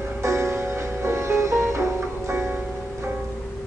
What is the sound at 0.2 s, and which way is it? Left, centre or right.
Music, right.